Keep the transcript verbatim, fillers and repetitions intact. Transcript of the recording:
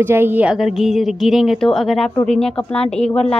जाएगी अगर गिर गिरेंगे तो। अगर आप टोरेनिया का प्लांट एक बार ला।